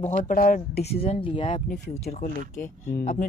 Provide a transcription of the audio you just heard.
बहुत बड़ा डिसीजन लिया है अपने फ्यूचर को लेके, अपने।